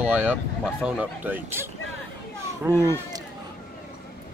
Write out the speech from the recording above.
My phone updates.